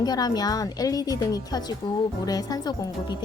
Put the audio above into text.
연결하면 LED 등이 켜지고 물에 산소 공급이.